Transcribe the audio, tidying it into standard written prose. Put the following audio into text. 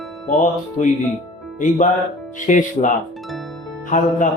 পথ তৈরি। এইবার শেষ লাফ, হালকা।